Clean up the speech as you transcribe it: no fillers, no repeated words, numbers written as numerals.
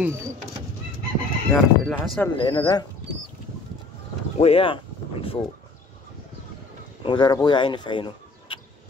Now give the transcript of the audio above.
نعرف إيه اللي حصل. لقينا ده وقع من فوق وضربوه يا عيني في عينه.